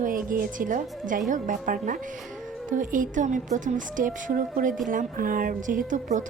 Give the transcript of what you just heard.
হয়ে গিয়েছিল। যাই হোক, ব্যাপার না। তো এই তো আমি প্রথম স্টেপ শুরু করে দিলাম। আর যেহেতু প্রথম